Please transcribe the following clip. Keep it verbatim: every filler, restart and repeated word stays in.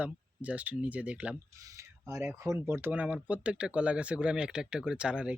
Just নিজে দেখলাম। আর এখন বর্তমানে আমার প্রত্যেকটা কলা গাছে করে আমি একটা একটা করে চারা রেখে।